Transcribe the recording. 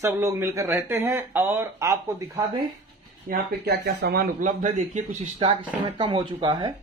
सब लोग मिलकर रहते हैं। और आपको दिखा दें यहाँ पे क्या क्या सामान उपलब्ध है। देखिए कुछ स्टॉक इस समय कम हो चुका है।